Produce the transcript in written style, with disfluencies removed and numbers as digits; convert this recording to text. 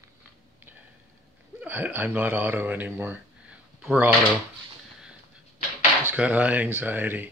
I'm not Otto anymore. Poor Otto. He's got high anxiety.